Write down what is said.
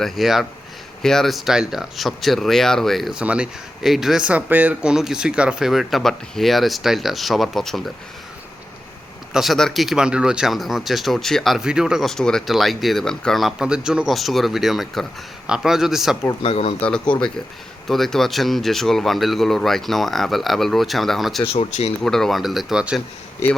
Hair স্টাইলটা সবচেয়ে rare হয়ে গেছে। মানে এই ড্রেস আপের কোনো কিছুই কারো ফেভারিট না, বাট হেয়ার স্টাইলটা সবার পছন্দের। তার সাথে আর কী কী বান্ডেল রয়েছে আমি দেখানোর চেষ্টা করছি। আর ভিডিওটা কষ্ট করে একটা লাইক দিয়ে দেবেন, কারণ আপনাদের জন্য কষ্ট করে ভিডিও মেক করা, আপনারা যদি সাপোর্ট না করেন তাহলে করবে কে? তো দেখতে পাচ্ছেন যে সকল বান্ডেলগুলো right now available রয়েছে, আমি দেখানোর চেষ্টা করছি। ইনকিউবেটার বান্ডেল দেখতে পাচ্ছেন। এই।